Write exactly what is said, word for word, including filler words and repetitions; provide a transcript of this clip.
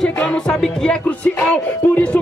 Chegando, sabe que é crucial. Por isso.